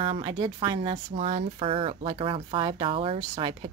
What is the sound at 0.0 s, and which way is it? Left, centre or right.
A woman's voice, centre.